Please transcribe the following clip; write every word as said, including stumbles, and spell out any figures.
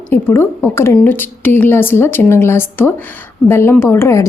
ఇప్పుడు ఒక రెండు టీ గ్లాసుల చిన్న గ్లాస్తో బెల్లం పౌడర్ యాడ్.